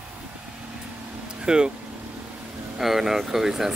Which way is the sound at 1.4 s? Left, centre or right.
Centre.